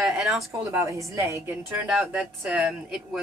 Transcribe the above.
And ask all about his leg, and turned out that it was.